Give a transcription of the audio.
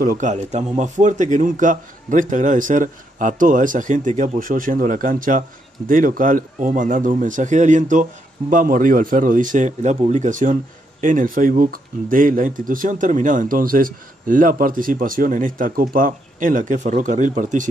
Local. Estamos más fuerte que nunca. Resta agradecer a toda esa gente que apoyó yendo a la cancha de local o mandando un mensaje de aliento. Vamos arriba al Ferro, dice la publicación en el Facebook de la institución. Terminada entonces la participación en esta copa en la que Ferrocarril participó.